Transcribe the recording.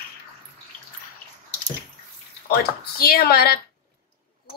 और ये हमारा।